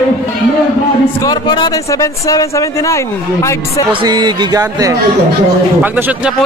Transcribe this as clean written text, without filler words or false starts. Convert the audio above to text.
Score po natin 77-79. 5 po si Gigante. Pag na-shoot niya po.